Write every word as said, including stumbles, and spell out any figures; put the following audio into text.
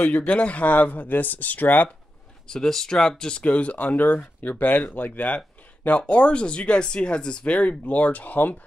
So you're gonna have this strap. So this strap just goes under your bed like that. Now ours, as you guys see, has this very large hump.